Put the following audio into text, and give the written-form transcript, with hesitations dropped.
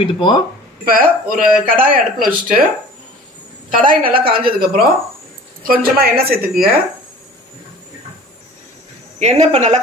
இப்போ ஒரு கடாய் அடுப்பில் வச்சுட்டு கடாய் நல்லா காஞ்சதுக்கப்புறம் கொஞ்சமாக எண்ணெய் சேர்த்துக்குங்க. எண்ணெய் இப்போ நல்லா